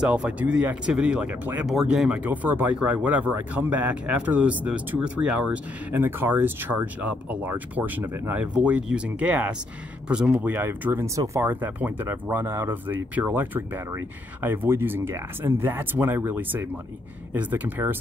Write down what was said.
I do the activity, like I play a board game, I go for a bike ride, whatever. I come back after those 2 or 3 hours and the car is charged up a large portion of it. And I avoid using gas. Presumably I have driven so far at that point that I've run out of the pure electric battery. I avoid using gas. And that's when I really save money, is the comparison.